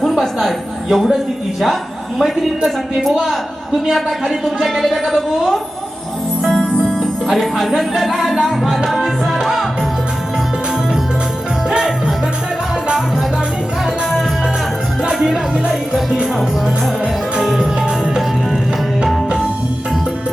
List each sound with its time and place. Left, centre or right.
0.0 s a sound: centre
1.6 s a man's voice: centre
3.9 s a woman's voice: centre
6.5 s music: left
7.3 s a woman's voice: centre
8.6 s music: centre
15.7 s music: centre
17.6 s music: right